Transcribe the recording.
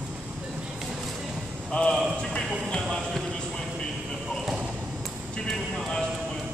Two people from that last group that just went meet at the call. Two people from that last group went.